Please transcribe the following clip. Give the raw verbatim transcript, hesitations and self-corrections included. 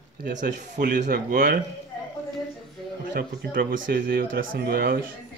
Fazer essas folhas agora. Vou mostrar um pouquinho pra vocês aí eu traçando elas.